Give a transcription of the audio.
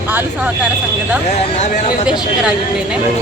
ಹಾಲು ಸಹಕಾರ ಸಂಘದ ನಿರ್ದೇಶಕರಾಗಿದ್ದೇನೆ.